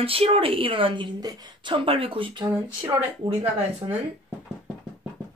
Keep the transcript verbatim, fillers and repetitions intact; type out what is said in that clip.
칠월에 일어난 일인데 천팔백구십사 년 칠월에 우리나라에서는.